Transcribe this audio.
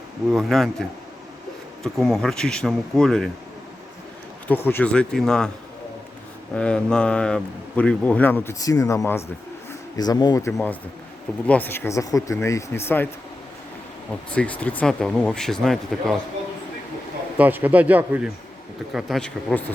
Ви гляньте, в такому горчичному кольорі. Хто хоче зайти оглянути ціни на Мазди і замовити Мазди, то, будь ласка, заходьте на їхній сайт. От CX-30, ну, взагалі, знаєте, така от тачка. Да, дякую, Дім. Така тачка просто.